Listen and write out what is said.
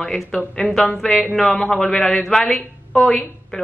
Esto. Entonces no vamos a volver a Death Valley hoy, pero